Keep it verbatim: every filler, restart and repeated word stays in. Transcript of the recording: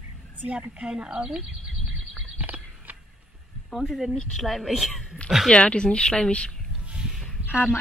Sie haben keine Augen. Und sie sind nicht schleimig. Ja, die sind nicht schleimig. Haben